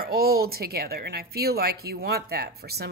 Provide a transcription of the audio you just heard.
All together, and I feel like you want that for some.